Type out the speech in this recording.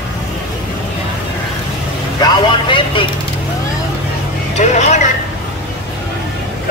Got 150. 200.